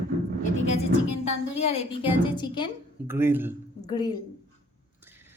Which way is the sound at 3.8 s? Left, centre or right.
Centre.